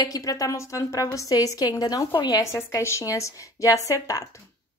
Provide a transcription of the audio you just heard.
Aqui pra tá mostrando pra vocês que ainda não conhecem as caixinhas de acetato.